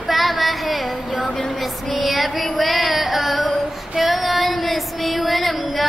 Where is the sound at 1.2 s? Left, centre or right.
Centre.